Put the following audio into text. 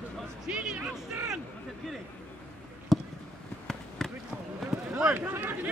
Schiri, Abstand!